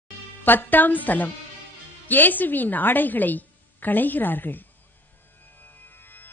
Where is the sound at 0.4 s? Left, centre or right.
Left.